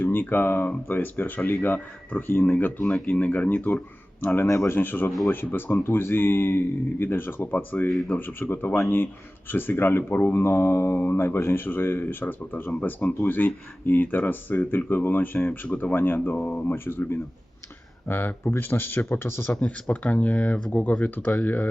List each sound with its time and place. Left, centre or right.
0.0 s speech: left
7.9 s speech: centre
8.1 s speech: left
10.4 s speech: left
15.6 s speech: left
15.9 s speech: left
16.4 s speech: left
16.6 s speech: left
19.5 s speech: left